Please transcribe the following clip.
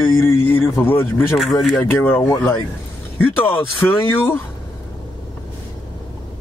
Eat it for lunch, bitch. I'm ready. I get what I want. Like, you thought I was feeling you?